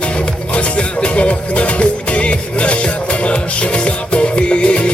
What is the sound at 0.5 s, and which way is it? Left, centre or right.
Music, left.